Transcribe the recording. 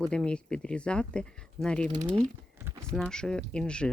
Будемо їх підрізати на рівні з нашою інжиркою.